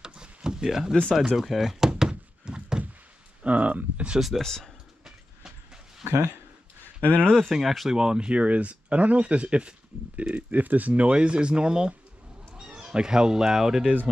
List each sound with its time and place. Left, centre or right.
0.0 s a sound: centre
0.7 s speech: centre
2.0 s thunk: right
3.4 s speech: right
4.4 s speech: centre
7.0 s speech: left
7.4 s speech: centre
7.9 s speech: centre